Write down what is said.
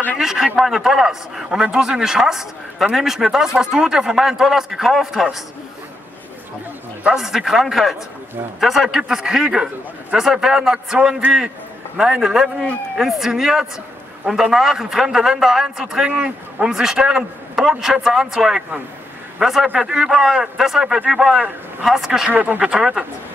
Ich krieg meine Dollars. Und wenn du sie nicht hast, dann nehme ich mir das, was du dir von meinen Dollars gekauft hast. Das ist die Krankheit. Ja. Deshalb gibt es Kriege. Deshalb werden Aktionen wie 9/11 inszeniert, um danach in fremde Länder einzudringen, um sich deren Bodenschätze anzueignen. Deshalb wird überall Hass geschürt und getötet.